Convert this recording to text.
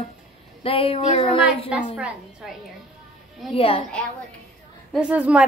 They were These are my best friends right here. Yeah. And Alec. This is my